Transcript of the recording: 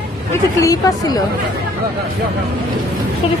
একটু ক্লিপ আছিল। শরীফ।